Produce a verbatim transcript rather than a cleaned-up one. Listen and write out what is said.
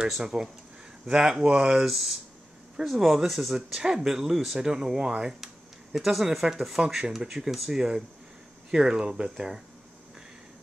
Very simple. That was, first of all, this is a tad bit loose. I don't know why. It doesn't affect the function, but you can see I hear it a little bit there.